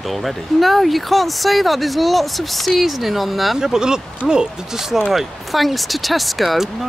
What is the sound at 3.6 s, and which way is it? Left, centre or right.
Speech, centre.